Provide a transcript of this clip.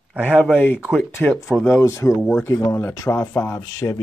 I have a quick tip for those who are working on a Tri-5 Chevy.